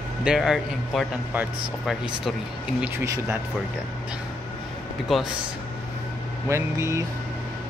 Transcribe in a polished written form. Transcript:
There are important parts of our history in which we should not forget. Because when we